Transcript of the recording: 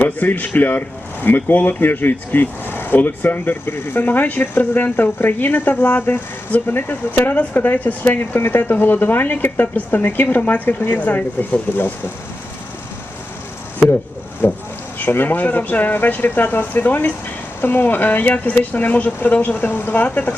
Василь Шкляр, Микола Княжицький, Олександр Бригинець. Вимагаючи від президента України та влади зупинити. Ця рада складається з членів комітету голодувальників та представників громадських організацій. Мікрофон, будь ласка. Сереж, да. Що немає Я вчора вже ввечері втратила свідомість, тому я фізично не можу продовжувати голодувати. Так.